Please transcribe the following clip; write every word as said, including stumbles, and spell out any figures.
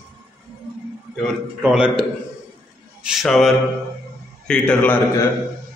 ஒரு toilet, shower, ஹீட்டர்லாம் இருக்குது.